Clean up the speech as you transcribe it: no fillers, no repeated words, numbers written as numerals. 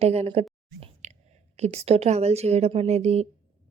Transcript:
కనుక కిడ్స్తో ట్రావెల్ చేయడం అనేది.